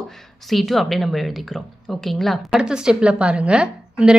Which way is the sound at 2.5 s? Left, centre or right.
Centre.